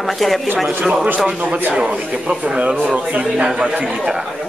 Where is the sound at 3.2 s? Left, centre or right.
Centre.